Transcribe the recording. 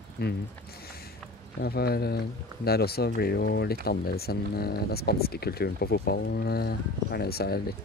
Ja, for der også blir det jo litt annerledes enn den spanske kulturen på fotballen. Her nede så er det litt.